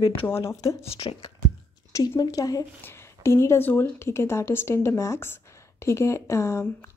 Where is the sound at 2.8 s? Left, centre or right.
Left.